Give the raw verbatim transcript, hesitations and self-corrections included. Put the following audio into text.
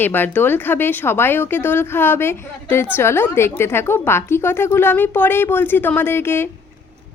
এবার দোল খাবে, সবাই ওকে দোল খাওয়াবে। তো চলো দেখতে থাকো, বাকি কথাগুলো আমি পরেই বলছি তোমাদেরকে।